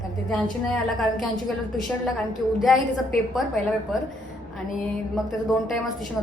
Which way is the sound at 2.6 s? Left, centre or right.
Centre.